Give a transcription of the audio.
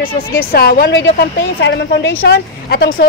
Christmas gift sa One Radio Campaign sa RMN Foundation. Atong.